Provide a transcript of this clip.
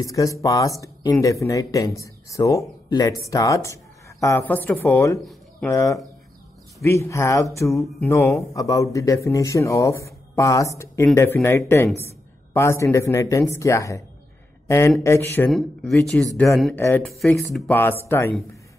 Discuss past indefinite tense. So let's start. First of all, we have to know about the definition of past indefinite tense. Past indefinite tense क्या है? An action which is done at fixed past time.